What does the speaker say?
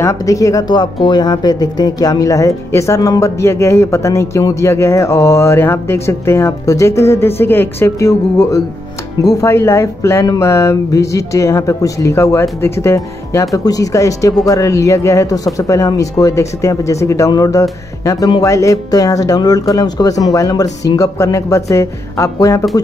यहाँ पे देखिएगा तो आपको यहाँ पे देखते हैं क्या मिला है, SR number दिया गया है, ये पता नहीं क्यों दिया गया है। और यहाँ पे देख सकते हैं आप, तो देखते हैं जैसे कि accept you Goofy life plan visit यहाँ पे कुछ लिखा हुआ है। तो देख सकते हैं यहाँ पे कुछ इसका स्टेप वगैरह लिया गया है। तो सबसे पहले हम इसको देख सकते हैं यहाँ पे जैसे कि डाउनलोड यहाँ पे मोबाइल ऐप, तो यहाँ से डाउनलोड कर लें। उसके बाद से mobile number sync up करने के बाद से आपको यहाँ पे कुछ।